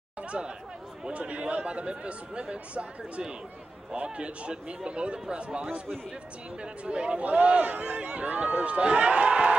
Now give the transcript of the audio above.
Time, which will be run by the Memphis women's soccer team. All kids should meet below the press box with 15 minutes remaining during the first half.